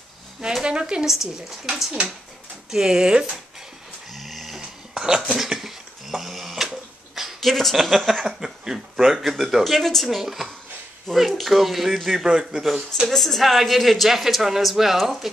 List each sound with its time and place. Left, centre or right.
0.7 s a woman's voice: centre
1.0 s speech: centre
2.7 s speech: centre
4.1 s dog: centre
4.6 s a sound: centre
8.3 s speech: centre
13.1 s speech: centre